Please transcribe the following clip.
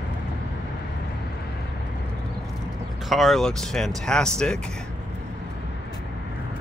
The car looks fantastic.